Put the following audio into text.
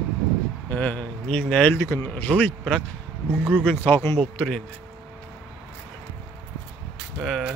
Негізінде әлі де күн жылиды, бірақ бүгінгі күн салқын болып тұр енді.